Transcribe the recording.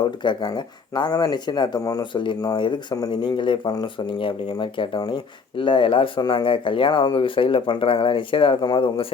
Doubt கேட்காங்க. நாங்கள் தான் நிச்சயதார்த்தமானு சொல்லியிருந்தோம், எதுக்கு சம்மந்தி நீங்களே பண்ணணும்னு சொன்னீங்க அப்படிங்கிற மாதிரி கேட்டவொடனே, இல்லை எல்லோரும் சொன்னாங்க கல்யாணம் அவங்க சைடில் பண்ணுறாங்களா, நிச்சயதார்த்தமாவது உங்கள்.